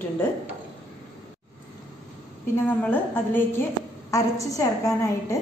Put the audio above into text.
പിന്നെ നമ്മൾ അതിലേക്ക് അരച്ച് ചേർക്കാനായിട്ട്.